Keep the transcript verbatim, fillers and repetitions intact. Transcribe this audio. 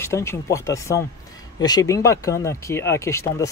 Bastante importação. Eu achei bem bacana aqui a questão dessa.